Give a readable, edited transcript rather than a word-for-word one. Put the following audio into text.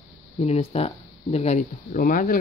Miren, está delgadito, lo más delgadito.